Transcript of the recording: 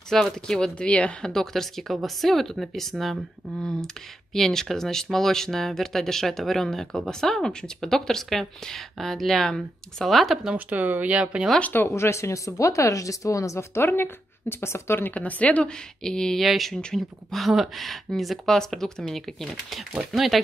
Взяла вот такие вот две докторские колбасы. Вот тут написано пьянишка, значит, молочная, верта деша, это вареная колбаса. В общем, типа докторская для салата, потому что я поняла, что уже сегодня суббота, Рождество у нас во вторник. Ну, типа со вторника на среду, и я еще ничего не покупала, не закупалась продуктами никакими. Вот. Ну и также